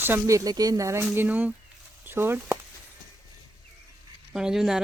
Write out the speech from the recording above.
મોસંબી એટલે કે નારંગીનું છોડ, પણ હજુ.